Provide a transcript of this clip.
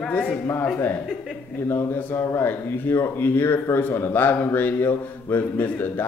This is my thing. You know, that's all right. You hear it first on the Live and Radio with Mr.